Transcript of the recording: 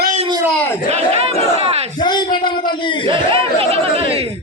జై ముదిరాజ్! జై పెద్దమ్మ తల్లి! జై పెద్దమ్మ తల్లి!